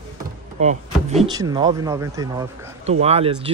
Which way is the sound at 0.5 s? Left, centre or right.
Right.